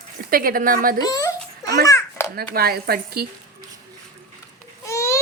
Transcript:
എടുത്തേക്കേട്ടെന്നാ അമ്മ അത്. അമ്മ എന്നാ പഠിക്കി.